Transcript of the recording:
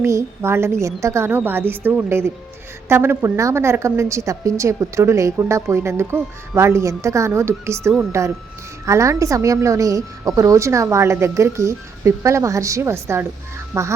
వాళ్ళను ఎంతగానో బాధిస్తూ ఉండేది. తమను పున్నామ నరకం నుంచి తప్పించే పుత్రుడు లేకుండా పోయినందుకు వాళ్ళు ఎంతగానో దుఃఖిస్తూ ఉంటారు. అలాంటి సమయంలోనే ఒక రోజున వాళ్ళ దగ్గరికి పిప్పల మహర్షి వస్తాడు.